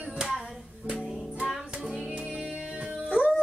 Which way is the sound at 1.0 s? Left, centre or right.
Centre.